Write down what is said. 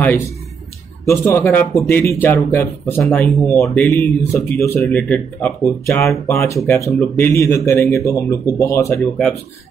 दोस्तों, अगर आपको डेली 4 वोकैब्स पसंद आई हो और डेली इन सब चीज़ों से रिलेटेड आपको 4-5 वोकैब्स हम लोग डेली अगर करेंगे तो हम लोग को बहुत सारी वोकैब्स।